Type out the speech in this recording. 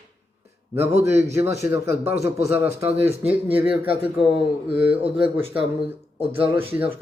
Na wody, gdzie macie na przykład bardzo pozarastane, jest niewielka tylko odległość tam od zarośli na przykład.